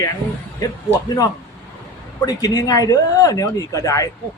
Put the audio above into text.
งเห็ดปวกพี่น้อง บ่ได้กินง่ายๆ เด้อ แนวนี้ก็ได้ โอ้